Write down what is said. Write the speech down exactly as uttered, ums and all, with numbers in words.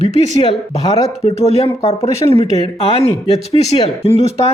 B P C L Bharat petroleum corporation limited आणि H P C L Hindustan.